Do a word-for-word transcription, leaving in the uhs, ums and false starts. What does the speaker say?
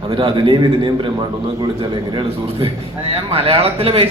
എന്നിട്ട് അതിനെയും ഇതിനെയും ബ്രഹ്മാണ്ടം എന്നൊക്കെ വിളിച്ചാൽ എങ്ങനെയാണ് സുഹൃത്തെ? ഞാൻ മലയാളത്തിലെ.